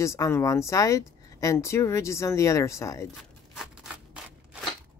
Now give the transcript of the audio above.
On one side and two ridges on the other side.